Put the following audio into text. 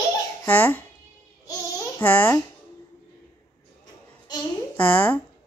হ্যাঁ হ্যাঁ হ্যাঁ।